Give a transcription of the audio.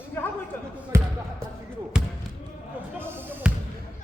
이제 하고 있잖아. 끝까지 아까 다 주기로. 무조건 공격권.